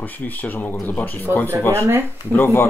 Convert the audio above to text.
Prosiliście, że mogłem zobaczyć w końcu wasz browar.